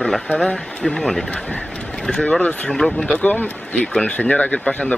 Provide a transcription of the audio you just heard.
Relajada y muy bonita. Yo soy Eduardo, esto es unblog.com y con el señor aquel pasando.